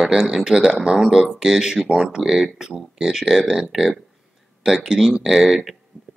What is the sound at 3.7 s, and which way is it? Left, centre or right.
Speech, centre.